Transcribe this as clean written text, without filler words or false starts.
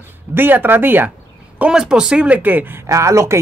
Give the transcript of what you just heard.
día tras día? ¿Cómo es posible que a lo que